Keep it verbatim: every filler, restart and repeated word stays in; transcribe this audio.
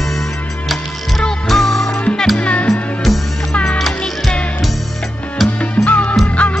រូបអូននិតនៅក្បែរនេះទេ អូនអង។